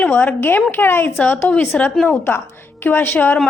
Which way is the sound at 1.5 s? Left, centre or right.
Left.